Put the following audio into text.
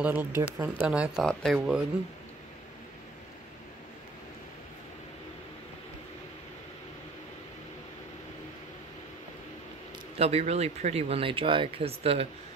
A little different than I thought they would. They'll be really pretty when they dry because the